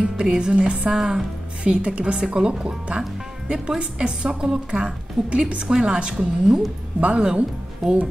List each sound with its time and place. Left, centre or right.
0.0 s a woman's voice: right
1.6 s a woman's voice: right
2.1 s a woman's voice: centre
4.6 s a woman's voice: right